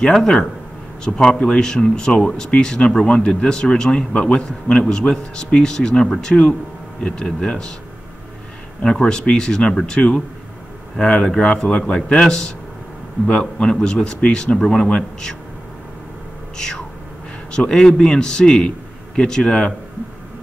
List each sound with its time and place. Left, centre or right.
0.0 s speech: centre
8.8 s speech: centre
16.5 s a sound: centre
17.5 s a man's voice: centre